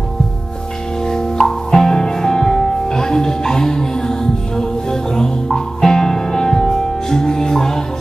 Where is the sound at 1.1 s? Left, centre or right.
Centre.